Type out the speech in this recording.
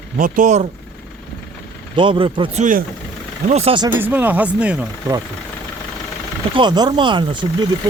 Мотор добре працює. Ну, Саша, візьми на газнину трохи. Тако, нормально, щоб люди.